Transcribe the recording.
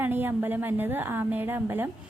ഈ അമ്പലം വന്നത്, ആമയുടെ അമ്പലം.